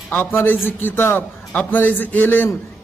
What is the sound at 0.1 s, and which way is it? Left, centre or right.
A man's voice, left.